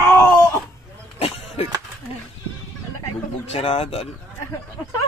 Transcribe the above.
Bugbog sarado.